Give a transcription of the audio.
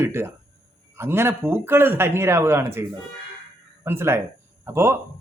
കിട്ടുക. അങ്ങനെ പൂക്കൾ ധന്യരാവുകയാണ് ചെയ്യുന്നത്. മനസ്സിലായോ? അപ്പോൾ